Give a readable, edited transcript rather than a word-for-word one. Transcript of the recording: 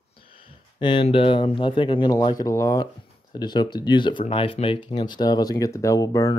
And I think I'm going to like it a lot. I just hope to use it for knife making and stuff. I was going to get the double burner.